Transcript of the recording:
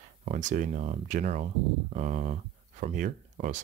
Once you're in general, from here,